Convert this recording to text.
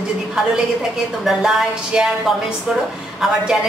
যদি ভালো লেগে থাকে তোমরা like, share, comments করো। আমার চ্যানেল।